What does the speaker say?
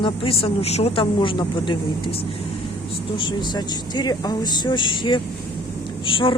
Написано, що там можна подивитись. 164, а ось ще.